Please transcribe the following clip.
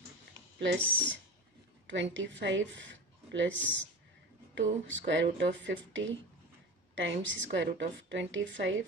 Plus 25 plus 2 square root of 50 times square root of 25.